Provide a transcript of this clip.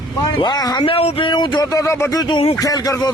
વાહ, સામે ઊભી હું જોતો તો બધું, તું હું ખેલ કરતો.